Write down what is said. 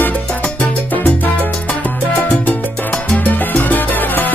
(no speech)